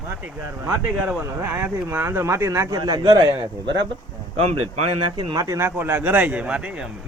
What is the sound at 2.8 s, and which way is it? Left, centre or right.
Speech, right.